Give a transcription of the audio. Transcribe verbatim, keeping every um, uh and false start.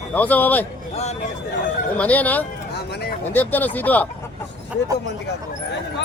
నమస్తే బాబాయ్, ఏ మనీయేనా? ఎంత చెప్తాను సీతువా? మంది కాదు.